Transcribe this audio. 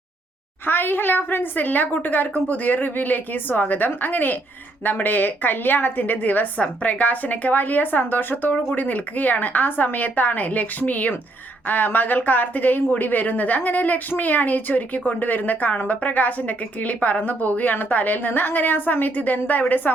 Hi hello friends, എല്ലാ കൂട്ടുകാർക്കും പുതിയ റിവ്യൂയിലേക്ക് സ്വാഗതം. അങ്ങനെ നമ്മുടെ കല്യാണത്തിന്റെ ദിവസം പ്രകാശനൊക്കെ വലിയ സന്തോഷത്തോടു കൂടി നിൽക്കുകയാണ്. ആ സമയത്താണ് ലക്ഷ്മിയും മകൾ കാർത്തികയും കൂടി വരുന്നത്. അങ്ങനെ ലക്ഷ്മിയാണ് ഈ ചൊരുക്കി കൊണ്ടുവരുന്നത് കാണുമ്പോൾ പ്രകാശന്റെ ഒക്കെ കിളി പറന്നു പോവുകയാണ് തലയിൽ നിന്ന്. അങ്ങനെ ആ സമയത്ത് ഇതെന്താ ഇവിടെ